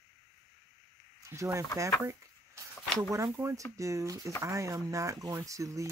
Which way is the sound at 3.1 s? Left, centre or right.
Right.